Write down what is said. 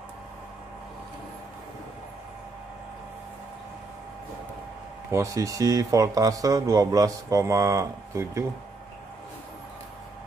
Posisi voltase 12,7.